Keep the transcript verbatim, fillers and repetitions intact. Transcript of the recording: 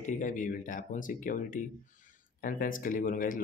Guys, we will tap on security and friends click on guys.